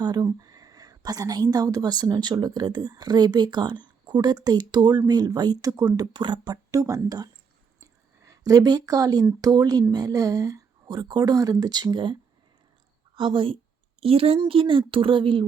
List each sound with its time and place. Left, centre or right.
0.0 s a woman's voice: right
6.1 s speech: right
6.5 s speech: right
7.8 s a sound: right
9.4 s speech: right
13.1 s speech: right